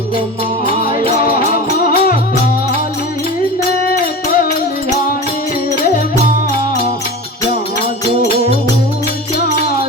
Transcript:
માયા મહાકાલી ને કલ્યાણી રે માં, જ્યાં જોવું ત્યાં.